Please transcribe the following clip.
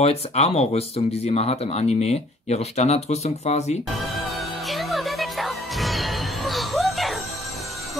Lloyds Armor-Rüstung, die sie immer hat im Anime. Ihre Standardrüstung quasi. 剣が出てきた。魔法剣。